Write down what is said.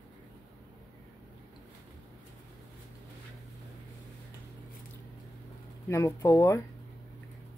Number 4.